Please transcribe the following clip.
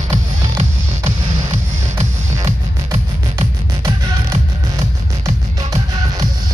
(no speech)